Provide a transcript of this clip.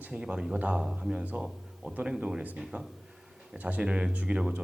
책이 바로 이거다 하면서 어떤 행동을 했습니까? 자신을 죽이려고.